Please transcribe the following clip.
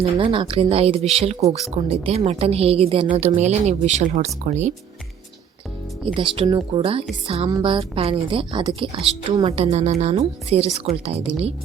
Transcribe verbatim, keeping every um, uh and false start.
ನನ್ನ ನಾಲ್ಕರಿಂದ ಐದು ವಿಷಲ್ ಕೂಗಿಸ್ಕೊಂಡಿದ್ದೆ. ಮಟನ್ ಹೇಗಿದೆ ಅನ್ನೋದ್ರ ಮೇಲೆ ನೀವು ವಿಷಲ್ ಹೊಡೆಸ್ಕೊಳ್ಳಿ. ಇದಷ್ಟನ್ನು ಕೂಡ ಈ ಸಾಂಬಾರ್ ಪ್ಯಾನ್ ಇದೆ, ಅದಕ್ಕೆ ಅಷ್ಟು ಮಟನನ್ನು ನಾನು ಸೇರಿಸ್ಕೊಳ್ತಾ ಇದ್ದೀನಿ.